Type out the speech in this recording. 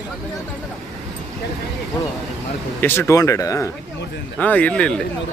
ಎಷ್ಟು? 200? ಹಾಂ, ಇರಲಿ ಇರಲಿ.